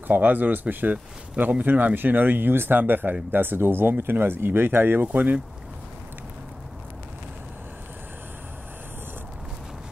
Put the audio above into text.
کاغذ درست بشه. ولی خب می‌تونیم همیشه اینا رو used هم بخریم، دست دوم می‌تونیم از eBay تهیه بکنیم.